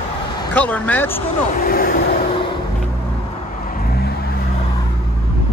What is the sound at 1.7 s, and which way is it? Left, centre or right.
Speech, left.